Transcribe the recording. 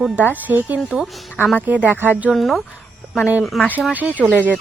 ঠাকুরদা, সে কিন্তু আমাকে দেখার জন্য মানে মাসে মাসেই চলে যেত।